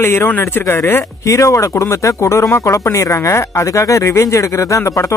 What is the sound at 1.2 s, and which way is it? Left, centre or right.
Speech, left.